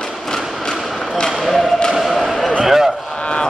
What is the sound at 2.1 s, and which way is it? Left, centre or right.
Basketball bounce, centre.